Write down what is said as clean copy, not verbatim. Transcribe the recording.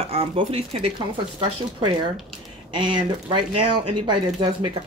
Both of these they come with a special prayer. And right now, anybody that does make a